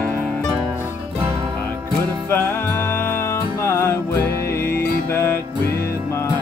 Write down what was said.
I could have found my way back with my